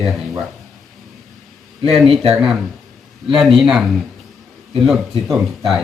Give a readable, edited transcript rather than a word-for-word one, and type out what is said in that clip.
ให้ว่า แล่นหนีจากน้ำ แล่นหนีน้ำ เป็นลมสิต้มสิตาย